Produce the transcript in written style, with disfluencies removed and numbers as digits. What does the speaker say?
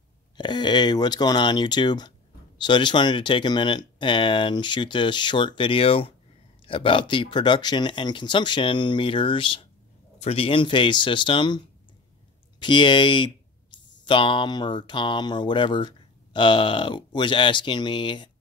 Hey, what's going on, YouTube? So I just wanted to take a minute and shoot this short video about the production and consumption meters for the Enphase system. PA Thom or Tom or whatever was asking me